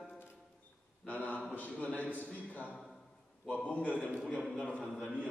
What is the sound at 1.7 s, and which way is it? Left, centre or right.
Speech, centre.